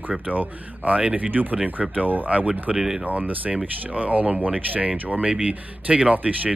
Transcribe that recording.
Crypto. And if you do put it in crypto, I wouldn't put it in on the same all on one exchange, or maybe take it off the exchange.